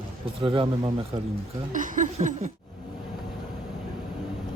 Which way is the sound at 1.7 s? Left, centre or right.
Right.